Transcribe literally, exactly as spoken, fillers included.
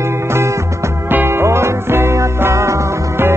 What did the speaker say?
Oi se.